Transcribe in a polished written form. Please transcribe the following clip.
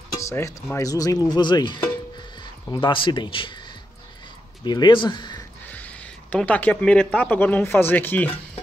Certo? Mas usem luvas aí, pra não dar acidente. Beleza? Então tá aqui a primeira etapa. Agora nós vamos fazer aqui.